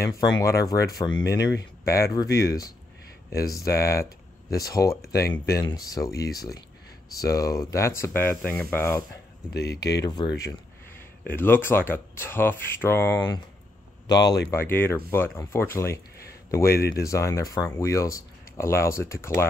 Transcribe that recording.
And from what I've read from many bad reviews is that this whole thing bends so easily. So that's a bad thing about the Gator version. It looks like a tough, strong dolly by Gator, but unfortunately, the way they designed their front wheels allows it to collapse.